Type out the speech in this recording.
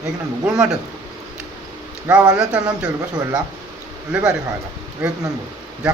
एक नंबर गुळमाटच. गावाला त्यांना आमच्याकडे बसवला, लय भारी खायला, एक नंबर.